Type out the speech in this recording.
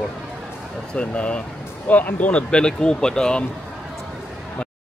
That's in, well, I'm going to Bellicourt, but my